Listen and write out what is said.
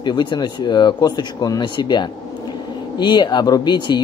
Вытянуть косточку на себя и обрубить ее.